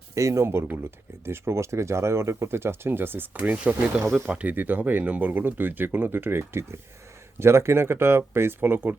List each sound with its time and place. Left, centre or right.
0.1 s speech: right